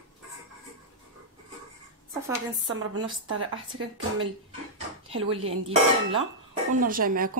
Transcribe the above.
صافي غادي نستمر بنفس الطريقة حتى كنكمل الحلوة اللي عندي كاملة ونرجع معكم.